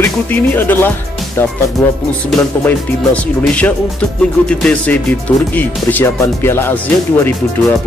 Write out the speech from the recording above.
Berikut ini adalah daftar 29 pemain timnas Indonesia untuk mengikuti TC di Turki persiapan Piala Asia 2022.